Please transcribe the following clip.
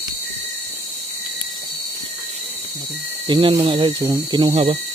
Tingnan mo nga, Sarge, kung kinuha ba.